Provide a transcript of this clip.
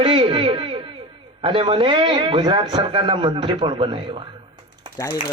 અને મને ગુજરાત સરકારના મંત્રી પણ બનાવ્યા.